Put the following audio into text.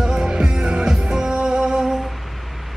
Beautiful.